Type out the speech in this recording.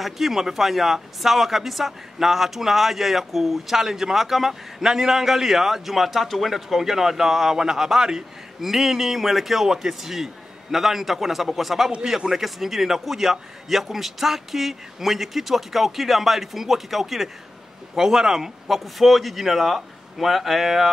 Hakimu amefanya sawa kabisa na hatuna haja ya kuchallenge mahakama, na ninaangalia Jumatatu huenda tukaongea na wanahabari nini mwelekeo wa kesi hii. Nadhani nitakuwa na sababu, kwa sababu pia kuna kesi nyingine inakuja ya kumshtaki mwenyekiti wa kikao kile ambaye alifungua kikao kile kwa uharamu, kwa kufoji jina la.